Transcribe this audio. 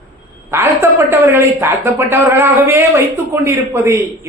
தாழ்த்தப்பட்டவர்களை தாழ்த்தப்பட்டவர்களாகவே வைத்துக் கொண்டிருப்பது.